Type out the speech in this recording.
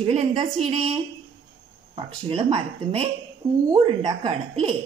പക്ഷികൾ എന്താ ചെയ്യണേ? പക്ഷികൾ മരത്തുമേ കൂടുണ്ടാക്കാണ് അല്ലേ?